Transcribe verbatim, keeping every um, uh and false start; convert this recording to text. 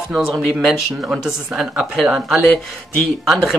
In unserem Leben Menschen, und das ist ein Appell an alle, die andere